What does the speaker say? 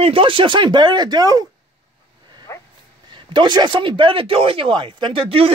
Don't you have something better to do? What? Don't you have something better to do with your life than to do